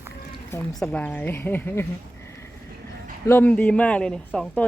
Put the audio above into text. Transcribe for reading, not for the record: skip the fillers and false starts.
ลมสบาย ลมดีมากเลยเนี่ยสองต้น